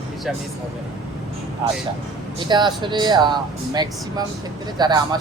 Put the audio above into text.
Visa miss হবে না? আচ্ছা, এটা আসলে ম্যাক্সিমাম ক্ষেত্রে যারা আমার